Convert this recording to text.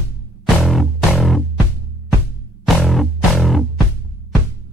(no speech)